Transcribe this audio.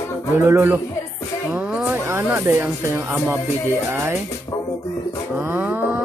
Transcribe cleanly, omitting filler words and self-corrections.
Lo lo lo lo. Ay, ana day ang sayang ama BDI. Ah.